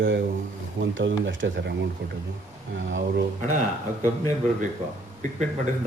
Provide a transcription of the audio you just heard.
1000 ಅಷ್ಟೇ sir amount ಕೊಟ್ಟದ್ದು ಅವರು. ಅಣ್ಣ, ಅದು ಕಂಪ್ನಿಯಲ್ಲಿ ಬರಬೇಕು. ಫಿಟ್ಮೆಂಟ್ ಮಾಡಿದ್ರೆ.